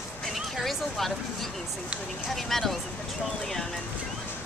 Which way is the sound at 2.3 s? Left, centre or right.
Centre.